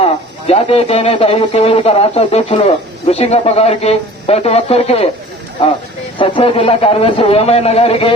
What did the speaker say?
జాతీయ చేనేత ఐక్య వేదిక రాష్ట్ర అధ్యక్షులు ఋషింగప్ప గారికి, ప్రతి ఒక్కరికి, సత్య జిల్లా కార్యదర్శి వేమయ్య గారికి.